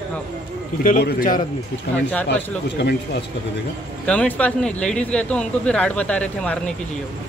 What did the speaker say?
हाँ। कितने लोग? चार आदमी। कुछ कमेंट्स चार पांच लोग थे। कुछ कमेंट्स पास कर रहे थे क्या? कमेंट्स पास नहीं, लेडीज गए तो उनको भी राड बता रहे थे मारने के लिए।